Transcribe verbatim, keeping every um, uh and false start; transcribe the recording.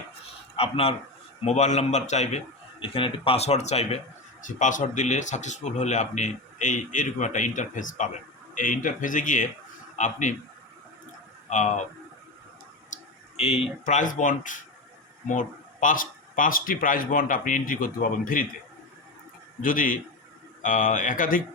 আপনার mobile number চাইবে, এখানে একটি পাসওয়ার্ড চাইবে। সেই পাসওয়ার্ড দিলে সাকসেসফুল হলে আপনি এই এরকম একটা ইন্টারফেস পাবেন। এই ইন্টারফেসে গিয়ে আপনি এই প্রাইস বন্ড মোট পাঁচ পাঁচটি প্রাইস বন্ড আপনি এন্ট্রি করতে পারবেন ফ্রিতে। যদি একাধিক।